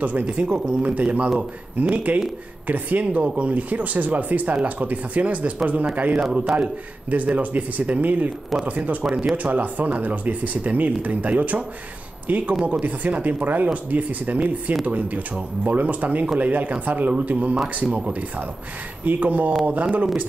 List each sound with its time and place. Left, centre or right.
0.0 s speech: right
6.1 s a man's voice: centre
6.5 s speech: right
19.0 s speech: right